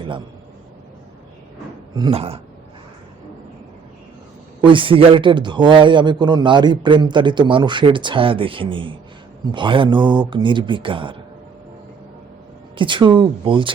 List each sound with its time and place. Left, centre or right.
2.0 s a man's voice: right
4.6 s a man's voice: right
12.7 s a man's voice: right